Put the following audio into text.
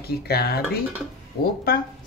Aqui cabe. Opa!